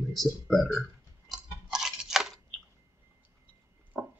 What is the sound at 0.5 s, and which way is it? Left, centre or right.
Speech, centre.